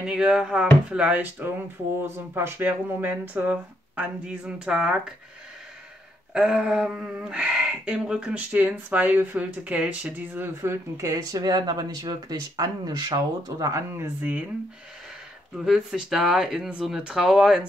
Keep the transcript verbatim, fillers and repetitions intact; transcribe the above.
Einige haben vielleicht irgendwo so ein paar schwere Momente an diesem Tag. Ähm, im Rücken stehen zwei gefüllte Kelche. Diese gefüllten Kelche werden aber nicht wirklich angeschaut oder angesehen. Du hüllst dich da in so eine Trauer, in